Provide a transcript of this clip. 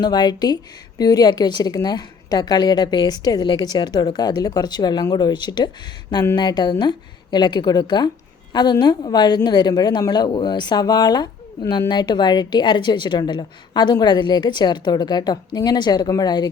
ഒന്ന് വഴറ്റി പ്യൂരിയാക്കി വെച്ചിരിക്കുന്ന തക്കാളിയുടെ പേസ്റ്റ് ഇതിലേക്ക് ചേർത്ത് കൊടുക്കുക. അതിൽ കുറച്ച് വെള്ളം കൂടെ ഒഴിച്ചിട്ട് നന്നായിട്ടതൊന്ന് ഇളക്കി കൊടുക്കുക. അതൊന്ന് വഴന്ന് വരുമ്പോൾ നമ്മൾ സവാള നന്നായിട്ട് വഴറ്റി അരച്ച് വെച്ചിട്ടുണ്ടല്ലോ, അതും കൂടെ അതിലേക്ക് ചേർത്ത് കൊടുക്കുക കേട്ടോ. ഇങ്ങനെ ചേർക്കുമ്പോഴായിരിക്കും.